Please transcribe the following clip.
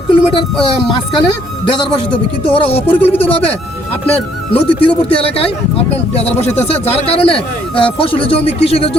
Kilometre মাঝখানে dredger বসাতে হবে, কিন্তু ওরা অপরিকল্পিতভাবে আপনার নদী তীরবর্তী এলাকায় আপনার ড্রেজার বসাইতেছে, যার কারণে ফসলের জমি, কৃষকের জমি।